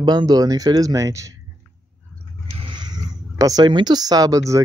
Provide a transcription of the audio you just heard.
Abandono, infelizmente. Passei muitos sábados aqui.